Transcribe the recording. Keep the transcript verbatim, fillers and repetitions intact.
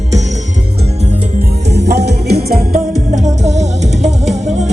ไอ้นี้จากบ้านนา มาหาน้อง